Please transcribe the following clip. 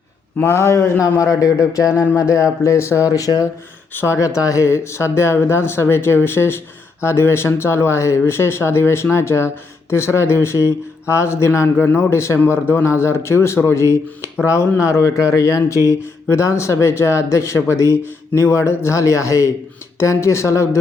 महायोजना Marathi YouTube चॅनलमध्ये आपले सहर्ष स्वागत आहे. सध्या विधानसभेचे विशेष अधिवेशन चालू आहे. विशेष अधिवेशनाच्या तिसऱ्या दिवशी आज दिनांक 9 डिसेंबर 2024 रोजी राहुल नार्वेकर यांची विधानसभेच्या अध्यक्षपदी निवड झाली आहे. त्यांची सलग.